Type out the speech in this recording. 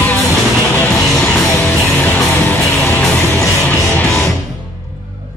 (no speech)